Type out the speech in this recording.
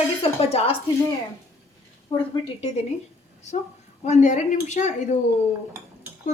ಹಾಗಾಗಿ ಸ್ವಲ್ಪ ಜಾಸ್ತಿನೇ ಹುರಿದ್ಬಿಟ್ಟು ಇಟ್ಟಿದ್ದೀನಿ. ಸೊ 1-2 ನಿಮಿಷ ಇದು.